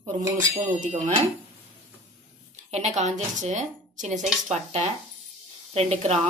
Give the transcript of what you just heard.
ஒரு 3 ஸ்பூன் ஊற்றிக்கோங்க. எண்ணெய் காஞ்சிருச்சு. சின்ன சைஸ் பட்டை, 2 கிராம்பு.